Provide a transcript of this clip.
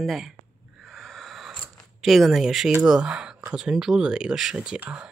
带。这个呢也是一个可存珠子的一个设计啊。